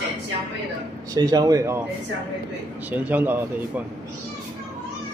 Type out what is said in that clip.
咸香味的。咸香味啊。咸香味，对。咸香的啊，这一罐。